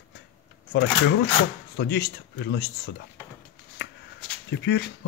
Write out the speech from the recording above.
Поворачиваем ручку, 110 переносится сюда. Теперь